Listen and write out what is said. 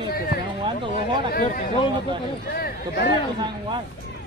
Que están jugando 2 horas, creo que están jugando. Los berracos saben jugar.